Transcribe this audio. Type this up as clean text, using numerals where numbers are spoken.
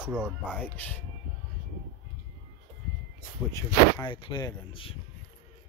Road bikes, which have got higher clearance.